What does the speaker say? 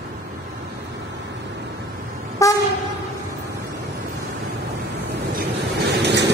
(no speech)